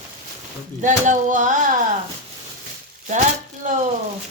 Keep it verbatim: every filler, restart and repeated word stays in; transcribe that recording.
Dalawa. Tatlo.